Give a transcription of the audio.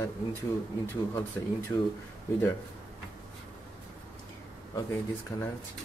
Into how to say, into reader. Okay, disconnect.